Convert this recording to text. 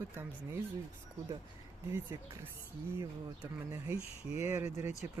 Там знизу, скуда. Дивіться, як красиво. Там в мене гейхери, до речі,